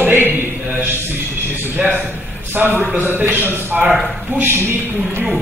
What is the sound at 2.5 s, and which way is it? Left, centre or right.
Speech, right.